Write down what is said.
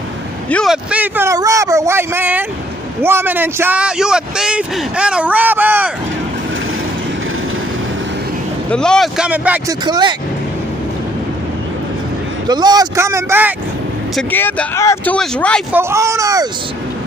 You a thief and a robber, white man, woman and child. You a thief and a robber. The Lord's coming back to collect. The Lord's coming back to give the earth to its rightful owners.